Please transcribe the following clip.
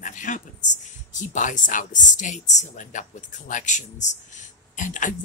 That happens. He buys out estates, he'll end up with collections. And I